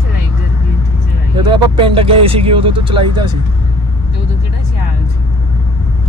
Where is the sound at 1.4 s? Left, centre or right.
Centre.